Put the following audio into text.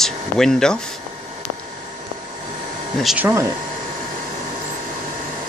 Wind off. Let's try it.